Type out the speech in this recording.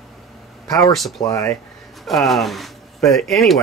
power supply. But anyway,